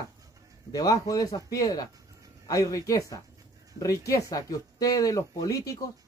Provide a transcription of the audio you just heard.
Debajo de esas piedras hay riqueza, riqueza que ustedes los políticos